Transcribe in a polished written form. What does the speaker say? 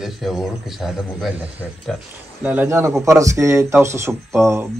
داسې وړوکی ساده موبایل راسره شته. لالا جانه، کو فرض کې تاسو څوک په.